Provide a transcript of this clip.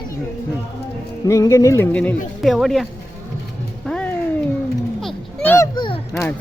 நீ இங்கே நில்லு, இங்கே நில்லு. ஓடியா. ஆ.